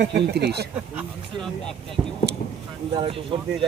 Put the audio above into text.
29।